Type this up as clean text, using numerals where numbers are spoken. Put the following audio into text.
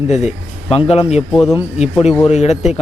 மங்களம் எப்போதும் இப்படி ஒரு இடத்தை.